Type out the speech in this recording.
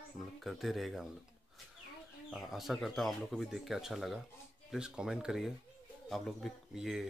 मतलब करते रहेगा हम लोग। आशा करता हूँ आप लोग को भी देख के अच्छा लगा। प्लीज़ कमेंट करिए आप लोग भी ये।